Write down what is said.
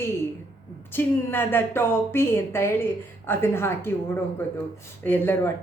ಚಿನ್ನದ ಟೋಪಿ ಅಂತ ಹೇಳಿ ಅದನ್ನು ಹಾಕಿ ಓಡೋಗೋದು ಎಲ್ಲರೂ.